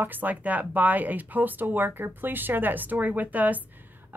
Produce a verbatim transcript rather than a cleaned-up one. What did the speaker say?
Like that by a postal worker, please share that story with us.